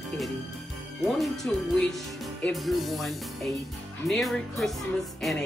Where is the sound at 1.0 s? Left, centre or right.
Centre.